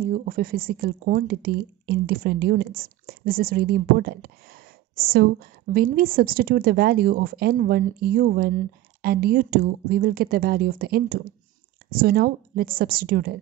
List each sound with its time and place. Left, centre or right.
0.0 s speech: right